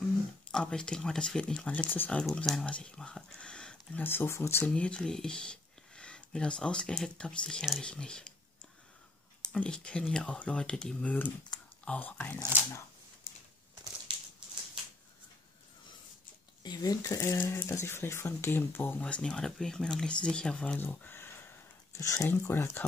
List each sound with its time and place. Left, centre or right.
0.0 s speech: centre
2.7 s a sound: centre
4.0 s speech: left
4.7 s speech: centre
9.5 s speech: centre
14.1 s a sound: right
16.6 s speech: left
18.9 s speech: centre
21.9 s speech: left